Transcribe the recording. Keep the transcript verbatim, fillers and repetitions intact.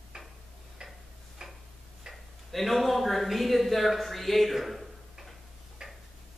They no longer needed their Creator.